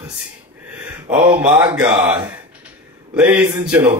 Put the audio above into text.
Pussy. Oh my God. Ladies and gentlemen.